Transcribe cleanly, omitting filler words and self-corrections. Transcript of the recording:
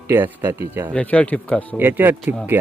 असतात तिच्या. याच्यावर ठिपका असतो. याच्यावर ठिपके.